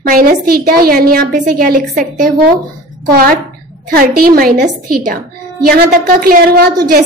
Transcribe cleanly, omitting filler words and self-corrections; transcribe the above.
Minus theta, यानी आप इसे क्या लिख सकते हो, cot 30 minus theta. यहां तक का क्लियर हुआ। तो जैसे